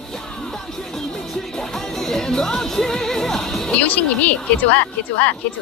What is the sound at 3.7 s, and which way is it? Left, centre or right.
A woman's voice, left.